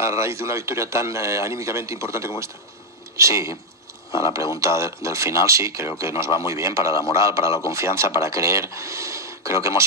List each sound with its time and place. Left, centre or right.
0.0 s a man's voice: right